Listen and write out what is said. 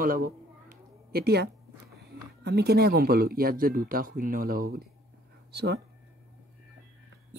ওলাব। এতিয়া আমি কেনেকৈ গম পালোঁ ইয়াত যে দুটা শূন্য ওলাব বুলি? চোৱা।